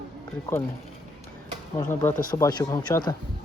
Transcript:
Прикольний. Можна брати собачок навчати.